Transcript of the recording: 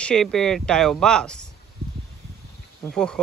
শেপের টায়ো বাস।